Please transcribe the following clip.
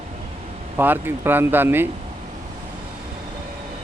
Parking ప్రాంతాన్ని.